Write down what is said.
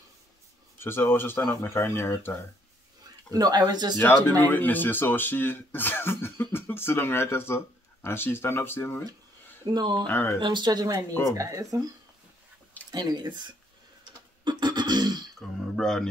She said, oh, she stand up, make her near her. No, I was just stretching my knee. Witness, so she sit down right there, so, and she stand up same way? No, all right. I'm stretching my knees, guys. Anyways. Come on, broad.